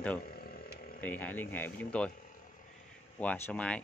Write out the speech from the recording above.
Thường thì hãy liên hệ với chúng tôi qua số máy.